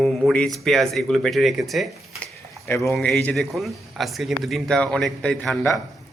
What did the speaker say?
মরিচ, পেঁয়াজ এগুলো বেটে রেখেছে। এবং এই যে দেখুন, আজকে কিন্তু দিনটা অনেকটাই ঠান্ডা।